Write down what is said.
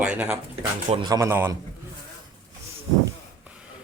ไว้นะครับการคนเข้ามานอน